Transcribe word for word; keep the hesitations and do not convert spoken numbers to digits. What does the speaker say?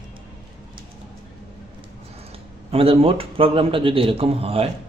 আমাদের মোট প্রোগ্রামটা যদি এরকম হয়।